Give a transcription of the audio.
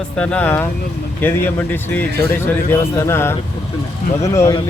ದೇವಸ್ಥಾನ ಕೇದಿಗೆ ಮಂಡಿ ಶ್ರೀ ಚೌಡೇಶ್ವರಿ ದೇವಸ್ಥಾನ ಮೊದಲು ಇಲ್ಲಿ.